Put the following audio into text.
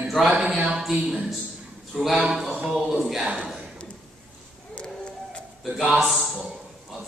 And driving out demons throughout the whole of Galilee. The Gospel of